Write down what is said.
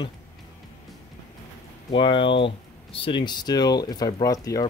While sitting still, if I brought the